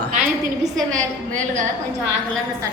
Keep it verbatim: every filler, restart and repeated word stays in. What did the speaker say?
కానీ తినిపిస్తే మే- మేలు కదా, కొంచెం ఆకలన్న.